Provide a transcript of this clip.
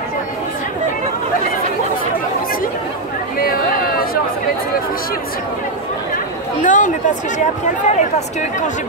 Aussi, mais genre ça peut être fait chier aussi, quoi. Non, mais parce que j'ai appris à le faire et parce que quand j'ai